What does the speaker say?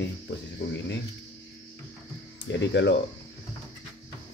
Posisi begini. Jadi kalau